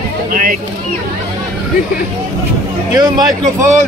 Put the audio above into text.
Mike. New microphone.